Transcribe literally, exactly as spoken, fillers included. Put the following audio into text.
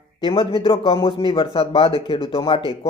તેમજ મિત્રો, કમોસમી વરસાદ બાદ ખેડૂતો માટે.